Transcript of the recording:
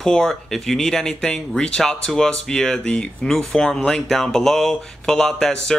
If you need anything, reach out to us via the new form link down below. Fill out that survey.